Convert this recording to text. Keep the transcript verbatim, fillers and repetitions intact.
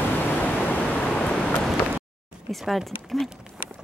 We spotted. Come on.